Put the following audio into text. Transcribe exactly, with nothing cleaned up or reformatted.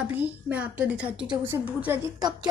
अभी मैं आपको दिखाती हूँ जब उसे भूत लगती तब क्या।